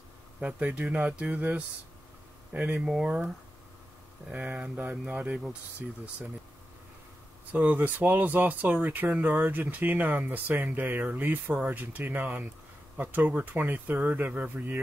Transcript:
that they do not do this anymore, and I'm not able to see this anymore. So the swallows also return to Argentina on the same day, or leave for Argentina on October 23rd of every year.